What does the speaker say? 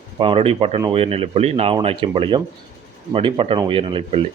மறுபடியும் பட்டணம் உயர்நிலைப்பள்ளி, நாவநாயக்கன்பாளையம், மறுபடியும் பட்டணம் உயர்நிலைப்பள்ளி.